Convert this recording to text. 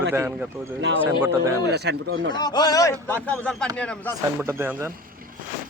দেখান গা তো, সাইনবোর্ডটা দেখান। সাইনবোর্ড অন্যটা। সাইনবোর্ডটা দেখান যান।